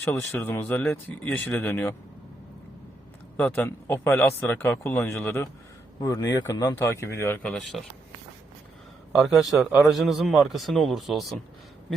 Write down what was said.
Çalıştırdığımızda LED yeşile dönüyor. Zaten Opel Astra K kullanıcıları bu ürünü yakından takip ediyor arkadaşlar. Arkadaşlar, aracınızın markası ne olursa olsun.